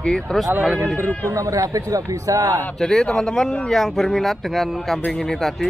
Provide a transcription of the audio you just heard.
Terus kalau ingin berhubung nomor HP juga bisa. Jadi teman-teman yang berminat dengan kambing ini tadi.